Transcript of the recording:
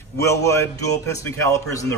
Wilwood dual piston calipers in the